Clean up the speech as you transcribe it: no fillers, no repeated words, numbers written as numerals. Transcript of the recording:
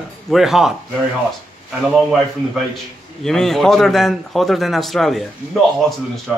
Very hot. Very hot. And a long way from the beach. You mean hotter than Australia? Not hotter than Australia.